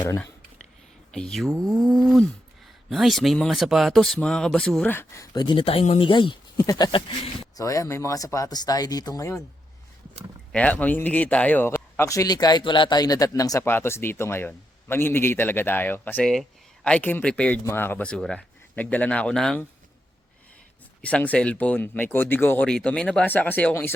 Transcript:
Meron na. Ayun. Nice, may mga sapatos, mga kabasura. Pwede na tayong mamigay. So ayan, may mga sapatos tayo dito ngayon. Kaya mamimigay tayo. Actually, kahit wala tayong nadat ng sapatos dito ngayon, mamimigay talaga tayo. Kasi I came prepared, mga kabasura. Nagdala na ako ng isang cellphone. May kodigo ko rito. May nabasa kasi akong isa.